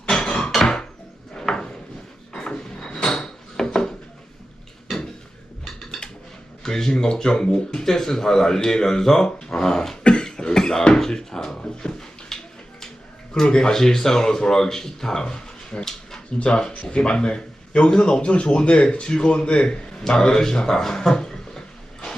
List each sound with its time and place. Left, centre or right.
0.1 s hammer: centre
1.3 s a sound: centre
6.6 s speech: centre
10.0 s cough: left
10.2 s a sound: centre
13.3 s speech: centre
16.4 s a man's voice: left